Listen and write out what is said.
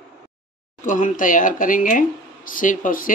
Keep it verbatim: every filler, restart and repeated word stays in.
को हम तैयार करेंगे सिर्फ और सिर्फ।